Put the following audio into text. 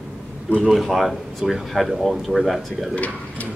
It was really hot, so we had to all enjoy that together.